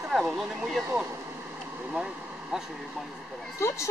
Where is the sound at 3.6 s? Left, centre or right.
Left.